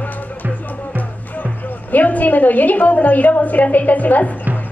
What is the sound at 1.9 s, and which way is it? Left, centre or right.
A woman's voice, left.